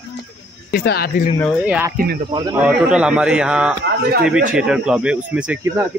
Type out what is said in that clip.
यस्तो आत्तिनु त पर्दैन। टोटल हमारे यहाँ जितने भी थिएटर क्लब है उसमें से कितना?